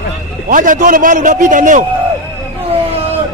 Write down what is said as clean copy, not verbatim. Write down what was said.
Wacha tuone mahali unapita leo.